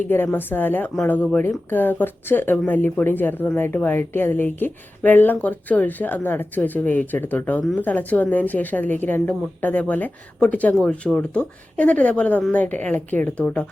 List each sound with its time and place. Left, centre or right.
0.3 s a woman's voice: left
10.8 s a woman's voice: centre; by 13.4 s left